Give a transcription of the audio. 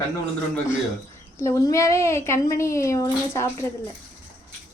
கண்ணு விழுந்துருன்னு பார்க்குறியோ? இல்லை, உண்மையாகவே கண்மணி ஒழுங்காக சாப்பிட்றதில்ல.